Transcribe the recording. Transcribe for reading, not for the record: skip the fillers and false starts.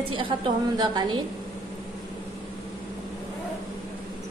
التي أخذتها منذ قليل.